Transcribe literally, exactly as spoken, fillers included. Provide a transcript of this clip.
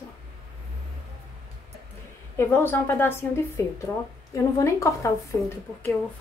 Eu vou usar um pedacinho de feltro, ó. Eu não vou nem cortar o feltro, porque eu vou